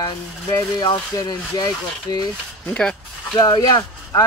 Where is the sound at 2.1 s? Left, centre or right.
Left.